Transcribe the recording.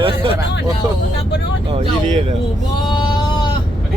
นอน หลับบ่นอน อ๋ออีหลีเลย หูบ่